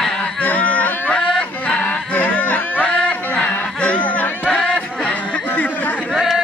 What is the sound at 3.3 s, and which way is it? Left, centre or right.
Music, left.